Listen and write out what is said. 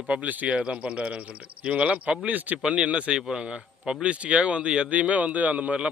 பப்ளிசிட்டிக்காக தான் பண்ணுறாருன்னு சொல்லிட்டு. இவங்கெல்லாம் பப்ளிசிட்டி பண்ணி என்ன செய்ய போகிறாங்க? பப்ளிசிட்டிக்காக வந்து எதையுமே வந்து அந்த மாதிரிலாம்.